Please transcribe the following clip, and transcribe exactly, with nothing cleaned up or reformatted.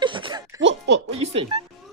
What? What? What you say?